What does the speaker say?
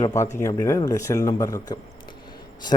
பார்த்தீங்க அப்படின்னா என்னுடைய செல் நம்பர் இருக்குது.